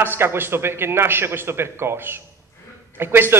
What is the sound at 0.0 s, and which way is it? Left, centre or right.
Speech, right.